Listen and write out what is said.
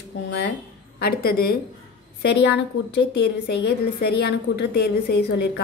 அடுத்தது சரியான கூற்றை தேர்வு செய்க. இதில் சரியான கூற்றை தேர்வு செய்ய சொல்லியிருக்காங்க.